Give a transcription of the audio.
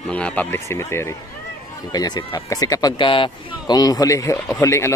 Mga public cemetery yung kanyang setup. Kasi kapag kung huling ano.